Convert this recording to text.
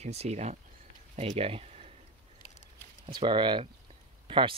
You can see that. There you go. That's where a